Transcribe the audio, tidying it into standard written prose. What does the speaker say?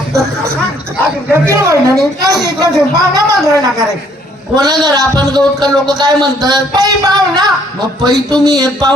अजून लगीन होईना नाही, काय नाही, कसं पाहुणा मागवायला करायचं. कोणा घर आपण गौत का लोक काय म्हणतात? पै पाहुणा. मग पै तुम्ही हे.